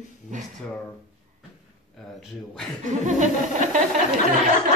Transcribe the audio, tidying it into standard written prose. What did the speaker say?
Mr. Jill.